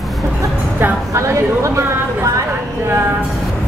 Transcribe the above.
Jangan kalau di rumah biasa saja.